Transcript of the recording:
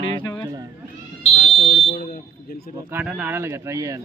ఒక ఆట ఆడాలి, ట్రై చేయాలి.